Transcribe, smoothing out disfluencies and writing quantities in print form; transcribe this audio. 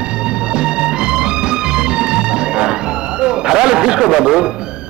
పర్వాలేదు, తీసుకో బాబు.